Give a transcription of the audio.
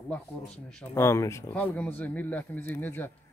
Allah qorusun inşallah. Amin inşallah. Xalqımızı, millətimizi necə